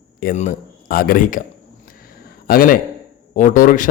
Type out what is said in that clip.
എന്ന് ആഗ്രഹിക്കാം. അങ്ങനെ ഓട്ടോറിക്ഷ.